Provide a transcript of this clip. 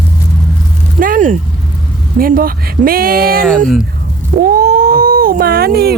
นั่นแม่นบ่แม่น โอ้มานี่